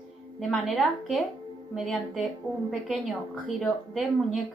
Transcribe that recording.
De manera que mediante un pequeño giro de muñeca.